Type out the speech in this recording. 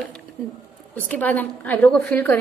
उसके बाद हम आईब्रो को फिल करें।